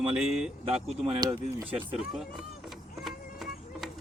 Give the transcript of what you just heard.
तुम्हाला हे दाखवतो म्हणायला जाते विषारी सर्प.